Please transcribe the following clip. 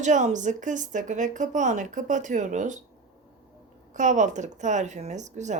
Ocağımızı kıstık ve kapağını kapatıyoruz. Kahvaltılık tarifimiz güzel.